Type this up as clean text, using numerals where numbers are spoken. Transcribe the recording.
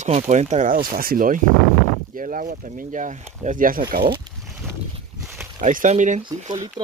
Como a 40 grados fácil hoy. Ya el agua también ya se acabó. Ahí está, miren. 5 litros.